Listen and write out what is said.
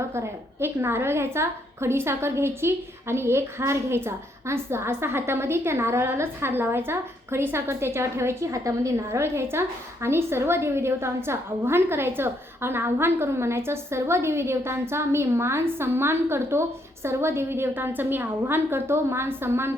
एक नारळ घ्यायचा, खडीसाखर घ्यायची आणि एक हार घ्यायचा आणि असा हातामध्ये त्या नारळालाच हार लावायचा, खडीसाखर त्याच्यावर ठेवायची, हातामध्ये नारळ घ्यायचा आणि सर्व देवी देवतांचं आव्हान करायचं आणि आव्हान करून म्हणायचं, सर्व देवी देवतांचा मी मान सन्मान करतो, सर्व देवी देवतांचं मी आव्हान करतो, मान सन्मान.